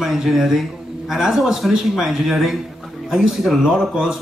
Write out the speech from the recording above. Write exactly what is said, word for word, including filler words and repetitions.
My engineering, and as I was finishing my engineering, I used to get a lot of calls.